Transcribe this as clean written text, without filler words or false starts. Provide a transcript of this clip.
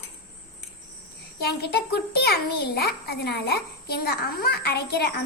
என்கிட்ட குட்டி அம்மி இல்லை, அதனால எங்க அம்மா அரைக்கிற